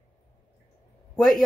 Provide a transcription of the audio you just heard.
What